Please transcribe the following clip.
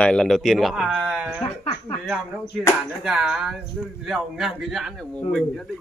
Lần đầu tiên gặp. Để em nó cũng chia đàn nó ra, nó leo ngang cái nhãn này của mình.